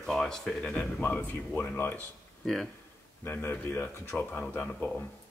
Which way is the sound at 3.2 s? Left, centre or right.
Left.